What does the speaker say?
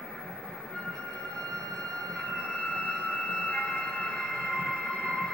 (no speech)